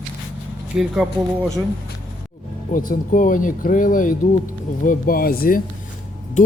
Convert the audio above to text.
Кілька положень. Оцинковані крила йдуть в базі.